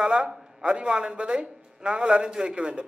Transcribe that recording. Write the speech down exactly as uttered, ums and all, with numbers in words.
அறிவான் என்பதை நாங்கள் அறிந்து வைக்க வேண்டும்.